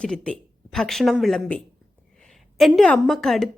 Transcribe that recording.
ഇരുത്തി ഭക്ഷണം വിളമ്പി. എന്റെ അമ്മ കടുത്ത.